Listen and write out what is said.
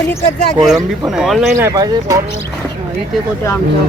कोळंबी पण आहे. ऑनलाईन आहे पाहिजे. इथे कुठे आमच्या.